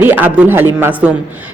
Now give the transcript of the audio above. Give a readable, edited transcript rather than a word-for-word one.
Abdul Halim Masum.